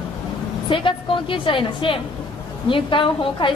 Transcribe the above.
生活困窮者への支援、入管法改